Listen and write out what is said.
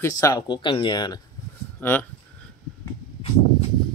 Phía sau của căn nhà nè. Đó.